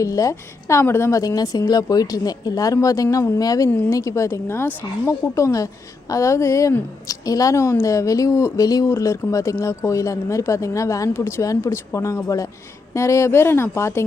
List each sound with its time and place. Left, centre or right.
0.0 s a woman's voice: left
1.4 s a woman's voice: left